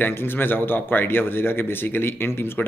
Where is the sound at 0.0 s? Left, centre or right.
Left.